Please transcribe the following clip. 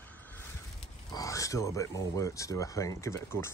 Oh, still a bit more work to do, I think. Give it a good